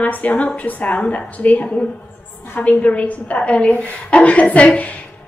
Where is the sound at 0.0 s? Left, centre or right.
Left.